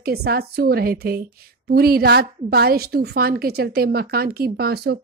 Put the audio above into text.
के साथ सो रहे थे। पूरी रात बारिश तूफान के चलते मकान की बांसों।